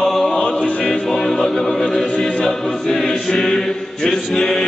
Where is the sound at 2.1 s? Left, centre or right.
Left.